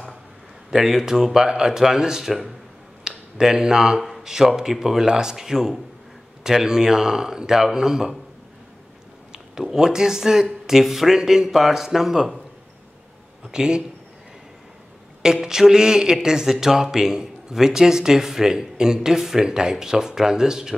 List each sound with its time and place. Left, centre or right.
0.7 s speech: centre
4.0 s a sound: centre
4.3 s speech: centre
9.3 s speech: centre
13.5 s a man's voice: right
15.4 s speech: centre